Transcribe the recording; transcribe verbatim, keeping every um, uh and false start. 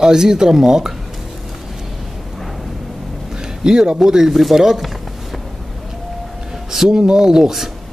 Азитромак. И работает препарат Сунолокс.